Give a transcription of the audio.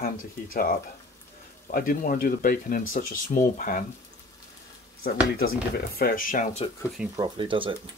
Pan to heat up. But I didn't want to do the bacon in such a small pan, because that really doesn't give it a fair shout at cooking properly, does it?